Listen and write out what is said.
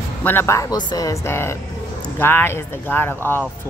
When the Bible says that God is the God of all